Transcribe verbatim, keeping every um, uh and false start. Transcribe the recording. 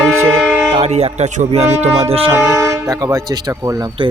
হয়েছে, তারই একটা ছবি আমি তোমাদের সামনে দেখাবার চেষ্টা করলাম। তো।